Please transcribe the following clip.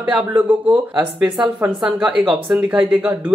पे आप लोगों को स्पेशल फंक्शन का एक ऑप्शन दिखाई देगा।